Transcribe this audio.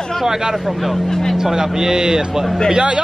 That's where I got it from though. That's where I got it from. Yeah, but y'all.